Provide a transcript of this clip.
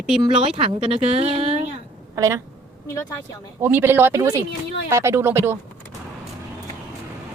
ติม100ถังกันนะคะ มีอันนี้ไหมอ่ะ อะไรนะ มีรสชาเขียวไหม โอ้มีไปเลยร้อยไปดูสิ มีอันนี้เลย ไปไปดูลงไปดู